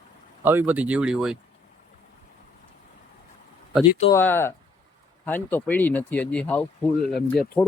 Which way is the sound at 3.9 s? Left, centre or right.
Left.